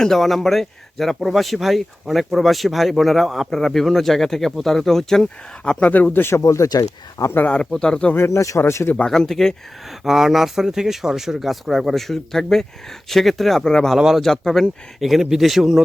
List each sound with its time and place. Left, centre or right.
0.0 s speech: centre
5.8 s speech: left
6.3 s speech: left
7.5 s speech: centre
8.1 s speech: left
9.0 s speech: centre
10.0 s speech: centre
13.7 s speech: centre
13.9 s speech: centre
14.2 s speech: centre
15.0 s speech: centre